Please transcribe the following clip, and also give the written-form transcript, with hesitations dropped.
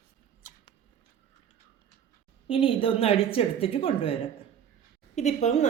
ഇനി ഇതൊന്ന് അടിച്ചെടുത്തിട്ട് കൊണ്ടുവരാം. ഇതിപ്പം